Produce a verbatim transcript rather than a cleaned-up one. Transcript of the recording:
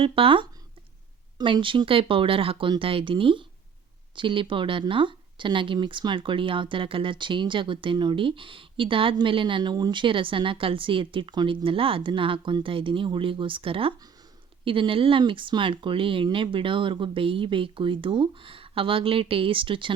ಸ್ವಲ್ಪ ಮೆಣಸಿನ್ಕಾಯಿ ಪೌಡರ್ ಹಾಕ್ಕೊತಾ ಇದ್ದೀನಿ. ಚಿಲ್ಲಿ ಪೌಡರ್ನ ಚೆನ್ನಾಗಿ ಮಿಕ್ಸ್ ಮಾಡ್ಕೊಳ್ಳಿ. ಯಾವ ಥರ ಕಲರ್ ಚೇಂಜ್ ಆಗುತ್ತೆ ನೋಡಿ. ಇದಾದಮೇಲೆ ನಾನು ಹುಣಸೆ ರಸನ ಕಲಸಿ ಎತ್ತಿಟ್ಕೊಂಡಿದ್ನಲ್ಲ, ಅದನ್ನು ಹಾಕ್ಕೊತಾ ಇದ್ದೀನಿ ಹುಳಿಗೋಸ್ಕರ. ಇದನ್ನೆಲ್ಲ ಮಿಕ್ಸ್ ಮಾಡ್ಕೊಳ್ಳಿ. ಎಣ್ಣೆ ಬಿಡೋವರೆಗೂ ಬೇಯಬೇಕು ಇದು, ಆವಾಗಲೇ ಟೇಸ್ಟು ಚೆನ್ನಾಗಿ.